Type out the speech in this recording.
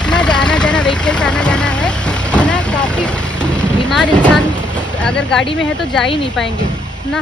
इतना आना जाना, व्हीकल्स आना जाना है, इतना काफ़ी बीमार इंसान अगर गाड़ी में है तो जा ही नहीं पाएंगे। इतना।